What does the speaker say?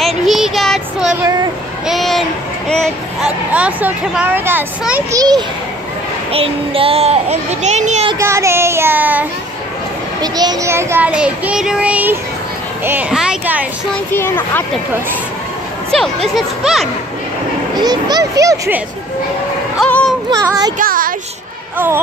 And he got Sliver, and also Tamara got Slinky, and Vidania got a Gatorade, and I got a Slinky and an octopus. So this is fun. This is a fun field trip. Oh my gosh. Oh.